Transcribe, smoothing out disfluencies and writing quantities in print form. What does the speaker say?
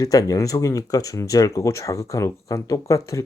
일단 연속이니까 존재할 거고 좌극한, 우극한 똑같을